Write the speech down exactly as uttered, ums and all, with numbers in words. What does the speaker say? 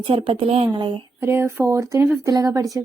ചെറുപ്പത്തിലെ ഞങ്ങളെ ഒരു ഫോർത്തിനും ഫിഫ്ത്തിലൊക്കെ പഠിച്ച.